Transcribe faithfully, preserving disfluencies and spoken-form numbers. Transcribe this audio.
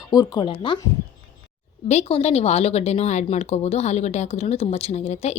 ಹುರ್ಕೊಳ್ಳೋಣ. ಬೇಕು ಅಂದರೆ ನೀವು ಆಲೂಗಡ್ಡೆನೂ ಆ್ಯಡ್ ಮಾಡ್ಕೋಬೋದು. ಆಲೂಗಡ್ಡೆ ಹಾಕಿದ್ರೂ ತುಂಬ ಚೆನ್ನಾಗಿರುತ್ತೆ.